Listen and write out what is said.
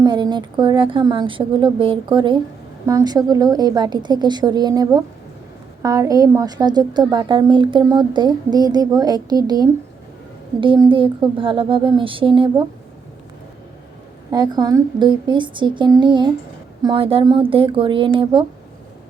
Marinate করে রাখা মাংসগুলো বের করে মাংসগুলো এই বাটি থেকে সরিয়ে নেব। আর এই মশলাযুক্ত বাটার মিল্কের মধ্যে দিয়ে দিব একটি ডিম। ডিম দিয়ে খুব ভালোভাবে মিশিয়ে নেব। এখন 2 পিস চিকেন নিয়ে ময়দার মধ্যে গড়িয়ে নেব।